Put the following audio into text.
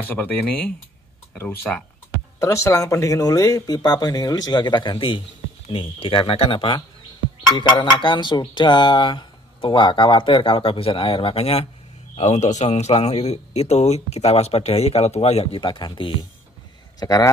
Seperti ini rusak. Terus selang pendingin oli, pipa pendingin oli juga kita ganti. Ini dikarenakan apa? Dikarenakan sudah tua, khawatir kalau kehabisan air. Makanya untuk selang itu kita waspadai, kalau tua ya kita ganti. Sekarang.